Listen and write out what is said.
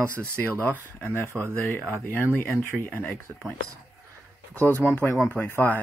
Else is sealed off, and therefore they are the only entry and exit points. For clause 1.1.5,